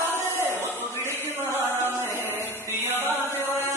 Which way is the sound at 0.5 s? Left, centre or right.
Left.